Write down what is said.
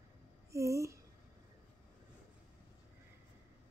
এই।